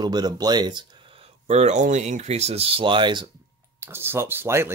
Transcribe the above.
Little bit of blaze, where it only increases slightly.